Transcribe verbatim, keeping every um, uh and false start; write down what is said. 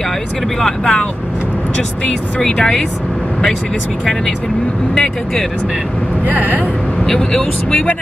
It's gonna be like about just these three days, basically this weekend, and it's been mega good, isn't it? Yeah. It, it was, we went.